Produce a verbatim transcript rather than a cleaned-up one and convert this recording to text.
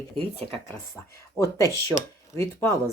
Дивіться, яка краса. От те, що відпало.